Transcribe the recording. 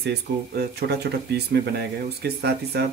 से इसको छोटा छोटा पीस में बनाया गया है। उसके साथ ही साथ।